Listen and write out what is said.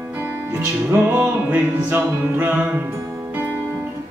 Yet you're always on the run.